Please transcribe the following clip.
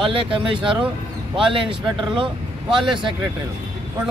వాళ్ళే కమిషనరు, వాళ్ళే ఇన్స్పెక్టర్లు, వాళ్ళే సెక్రటరీలు.